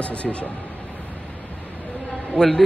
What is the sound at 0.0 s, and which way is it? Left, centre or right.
Speech, left.